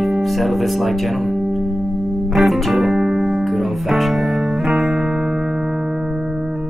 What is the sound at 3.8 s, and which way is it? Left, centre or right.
Speech, centre.